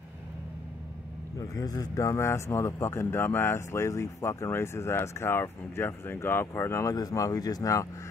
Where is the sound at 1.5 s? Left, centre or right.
Left.